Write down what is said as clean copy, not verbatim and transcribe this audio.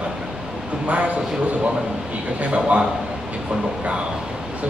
คือมากสุดที่รู้สึกว่ามันพีคก็แค่แบบว่าเห็นคนดมกาวซึ่ง